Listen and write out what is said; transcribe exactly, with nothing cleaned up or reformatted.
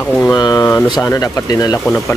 Kung uh, ano sana, dapat dinala ko na pala.